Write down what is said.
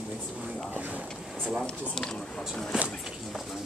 Basically, it's a lot of participants from across the United States that came to learn.